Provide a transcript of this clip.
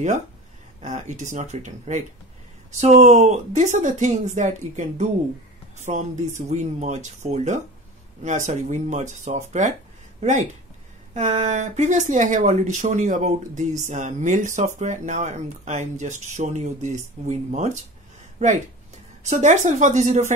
Here it is not written, right? So these are the things that you can do from this WinMerge folder, WinMerge software, right? Previously I have already shown you about this Meld software. Now I'm just showing you this WinMerge, right? So that's all for this video, friends.